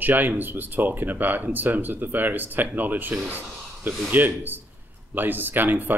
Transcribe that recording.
James was talking about in terms of the various technologies that we use. Laser scanning.